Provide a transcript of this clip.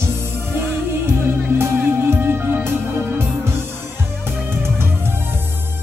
天边。